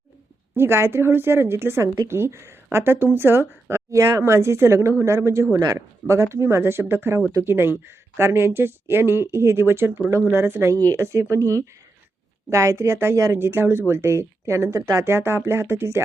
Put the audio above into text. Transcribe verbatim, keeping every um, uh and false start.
ही गायत्री हळूच या रणजितला सांगते की आता तुमचं या मानसीचं लग्न होणार म्हणजे होणार. बघा तुम्ही माझा शब्द खरा होतो की नाही, कारण यांच्या यांनी हे दिवचन पूर्ण होणारच नाहीये असे पण ही गायत्री आता या रणजितला हळूच बोलते. त्यानंतर तात्या आता आपल्या हातातील त्या.